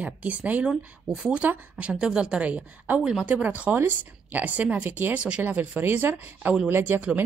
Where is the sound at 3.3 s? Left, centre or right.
Right.